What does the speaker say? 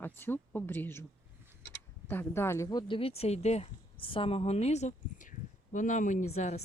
А цю обріжу. Так, далі. От дивіться, йде з самого низу. Вона мені зараз.